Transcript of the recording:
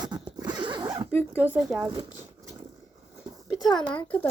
Büyük göze geldik. Bir tane arkadaşlar.